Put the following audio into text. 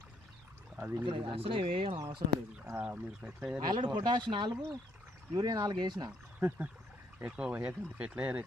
అది మీరు అసలే వేయడం అవసరం లేదు. మీరు fertiliser already potash 4, urea 4 వేసిన. ఎక్కువ వేయకండి ఫెర్టిలైజర్.